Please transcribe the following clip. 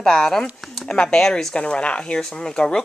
Bottom, and my battery's going to run out here, so I'm going to go real